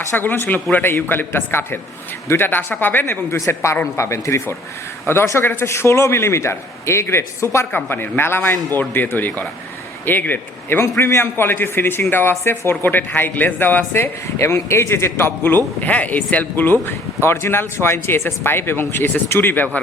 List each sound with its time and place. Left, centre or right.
0.1 s speech: left
3.5 s a man's voice: left
5.6 s a man's voice: left
7.9 s a man's voice: left
14.3 s a man's voice: left
15.2 s speech: left
17.2 s speech: left